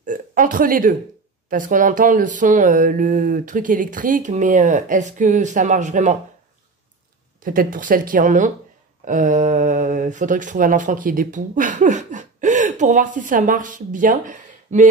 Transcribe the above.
Entre les deux. Parce qu'on entend le son, le truc électrique, mais est-ce que ça marche vraiment? Peut-être pour celles qui en ont. Faudrait que je trouve un enfant qui ait des poux pour voir si ça marche bien. Mais